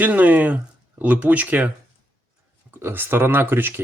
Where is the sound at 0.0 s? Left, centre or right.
Right.